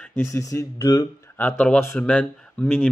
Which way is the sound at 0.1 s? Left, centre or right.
Left.